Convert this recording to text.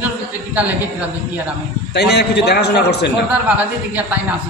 ভিতরে কিতা লেগে কিতা দেখি আর আমি। তাইন কিছু দেখাশোনা করছেন না? পর্দার বাগাদি দেখি আর তাইন আছে।